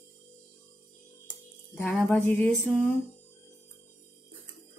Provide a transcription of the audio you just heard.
ધાણા ભાજી લેશું.